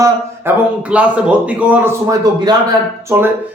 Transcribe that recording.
এবং ক্লাসে ভর্তি করার সময় তো বিরাট অ্যাড চলে।